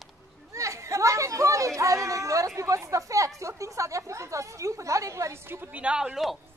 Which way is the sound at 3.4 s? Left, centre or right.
Right.